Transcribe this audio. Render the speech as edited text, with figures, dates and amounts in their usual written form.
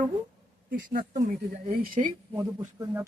তৃষ্ণার্ত মিটে যায়। এই সেই মধু পুষ্করিণী।